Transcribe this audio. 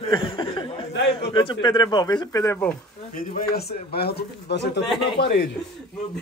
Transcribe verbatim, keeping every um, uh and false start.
Vê se o Pedro é bom, vê se o Pedro é bom. Ele vai, vai, vai acertar tudo na parede.